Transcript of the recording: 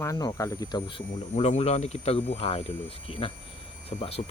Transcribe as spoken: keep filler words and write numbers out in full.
Mana kalau kita busuk mulut? Mula-mula ni kita rebuh air dulu sikit nah. Sebab supaya